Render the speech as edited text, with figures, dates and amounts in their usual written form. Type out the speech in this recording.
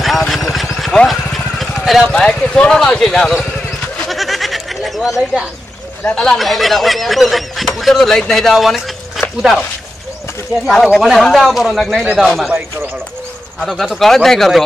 હા, હો. અરે બાઈક કે છોડો લાવશે જાડો. એટલે ડોહા લઈ જા. અલા નહીં લઈ જાવ, ઉતર તો લઈ જ નહીં જાવવાને. ઉતારો. મને સમજાવો કરો નક નહીં લઈ જાવ મારે. આ તો કાળ જ નહીં કરતો.